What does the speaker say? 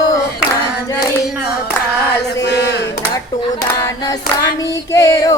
ખંજરીનો તાલ છે. નટુદાન સ્વામી કેરો.